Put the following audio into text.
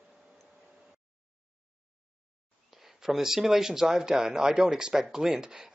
From the simulations I've done, I don't expect glint